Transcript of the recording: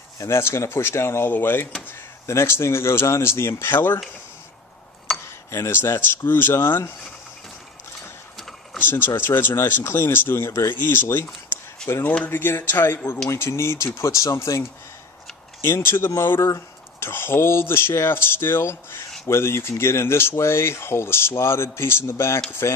And that's going to push down all the way. The next thing that goes on is the impeller. And as that screws on, since our threads are nice and clean, it's doing it very easily. But in order to get it tight, we're going to need to put something into the motor to hold the shaft still. Whether you can get in this way, hold a slotted piece in the back, the